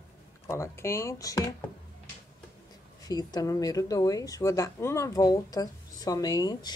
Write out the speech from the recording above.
Cola quente, fita número 2, vou dar uma volta somente.